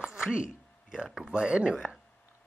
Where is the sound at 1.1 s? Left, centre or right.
Centre.